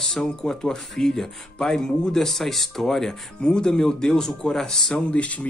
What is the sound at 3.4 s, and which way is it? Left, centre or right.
Speech, left.